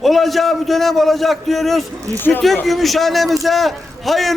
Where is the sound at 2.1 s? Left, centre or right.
Left.